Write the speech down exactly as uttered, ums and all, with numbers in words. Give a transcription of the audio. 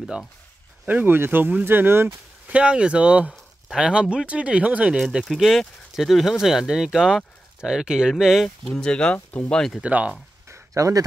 그리고 이제 더 문제는 태양에서 다양한 물질들이 형성이 되는데 그게 제대로 형성이 안 되니까 자, 이렇게 열매에 문제가 동반이 되더라. 자, 근데.